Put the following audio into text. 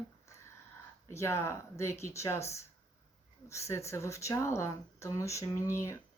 Я деякий час все це вивчала, тому що мені